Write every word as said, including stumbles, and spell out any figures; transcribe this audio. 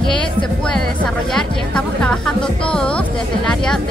Que se puede desarrollar y estamos trabajando todos desde el área de